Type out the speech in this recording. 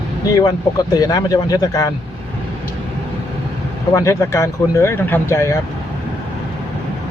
นี่วันปกตินะมันจะวันเทศกาล ถ้าวันเทศกาลคุณเอ้ยต้องทำใจครับ